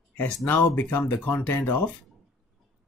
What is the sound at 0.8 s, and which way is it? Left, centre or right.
Speech, left.